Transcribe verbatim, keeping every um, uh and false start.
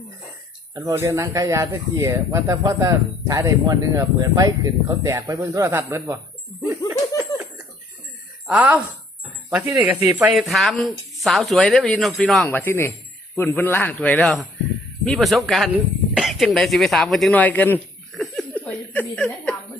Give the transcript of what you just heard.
อันบอกเรื่องหนังขายยาตะกี้ว่าแต่พอตาฉายได้ม้วนหนึงอะเปิดไฟขึ้นเขาแตกไปเบิ่งโทรทัศน์เบิดบ่ เอา มาที่นี่ก็สิไปถามสาวสวยได้อพี่น้องพี่น้องว่าที่นี่พุ่นเพิ่นล่างสวยแล้ว มีประสบการณ์ จังไดสิไปถามเพิ่นจังหน่อยกัน เคยบินได้ถาม